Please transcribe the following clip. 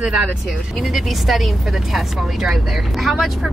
Attitude. You need to be studying for the test while we drive there. How much